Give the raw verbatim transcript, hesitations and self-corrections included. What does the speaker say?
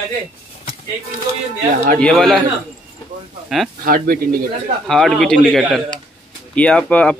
ये वाला है heart beat indicator. Heart beat indicator ये आप।